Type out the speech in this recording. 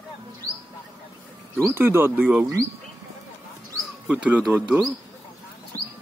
यो तेरी दादी आ गई, ओ तेरा दादा।